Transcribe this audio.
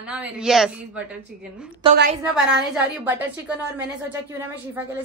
Yes. Butter chicken. तो guys मैं बनाने जा रही हूँ बटर चिकन और मैंने सोचा क्यों ना मैं शिफा के लिए।